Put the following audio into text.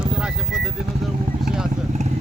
जर अशा पद्धतीनं जर विषय असेल.